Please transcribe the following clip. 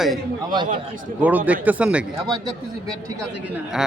গরু দেখতেছেন নাকি? আবার দেখতেছি বেড ঠিক আছে কিনা।